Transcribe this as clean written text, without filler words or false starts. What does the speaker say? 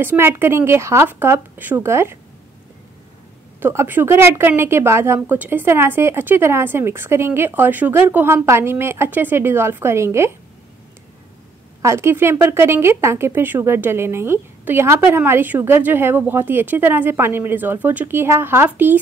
इसमें ऐड करेंगे half cup sugar. तो अब शुगर ऐड करने के बाद हम कुछ इस तरह से अच्छी तरह से मिक्स करेंगे और शुगर को हम पानी में अच्छे से डिज़ोल्व करेंगे। हल्की फ्लेम पर करेंगे ताकि फिर शुगर जले नहीं। तो यहाँ पर हमारी शुगर जो है वो बहुत ही अच्छी तरह से पानी में डिज़ोल्व हो चुकी है। Half T.